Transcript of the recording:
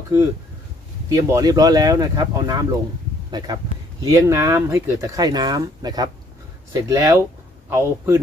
คือ เตรียมบ่อเรียบร้อยแล้วนะครับ เอาน้ำลงนะครับ เลี้ยงน้ำให้เกิดตะไคร่น้ำนะครับ เสร็จแล้วเอาพืช